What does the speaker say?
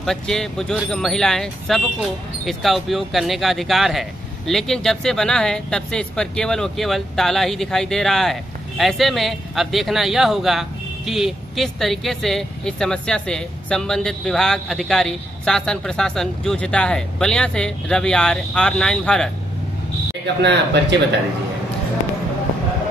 बच्चे, बुजुर्ग, महिलाएं सबको इसका उपयोग करने का अधिकार है, लेकिन जब से बना है तब से इस पर केवल और केवल ताला ही दिखाई दे रहा है। ऐसे में अब देखना यह होगा कि किस तरीके से इस समस्या से संबंधित विभाग, अधिकारी, शासन प्रशासन जूझता है। बलिया से रवि R9 Bharat. एक अपना परिचय बता दीजिए।